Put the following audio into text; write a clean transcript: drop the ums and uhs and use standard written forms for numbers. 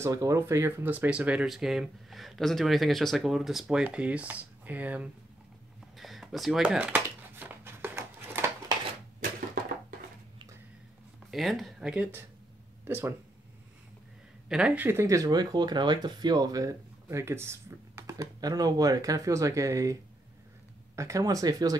Like a little figure from the Space Invaders game. Doesn't do anything, it's just like a little display piece. And let's see what I got. And I get this one. And I actually think this is really cool, and I like the feel of it. Like it's, I don't know what, it kind of feels like a, I kind of want to say it feels like